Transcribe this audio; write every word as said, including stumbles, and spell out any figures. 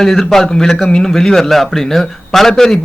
எதிர்பார்க்கும் விளக்கம் இன்னும் வெளிவரல அப்படின்னு பல பேர்.